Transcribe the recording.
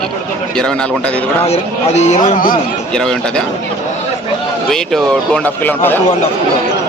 24 ఉంటుంది ఇది కూడా. అది 20 ఉంటుంది. 20 ఉంటుందా? Wait 2.5 kilo ఉంటుందా? 2.5 kilo.